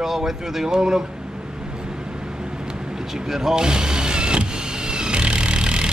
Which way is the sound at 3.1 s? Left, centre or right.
Centre.